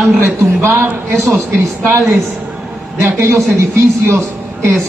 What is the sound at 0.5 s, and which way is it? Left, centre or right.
Speech, right.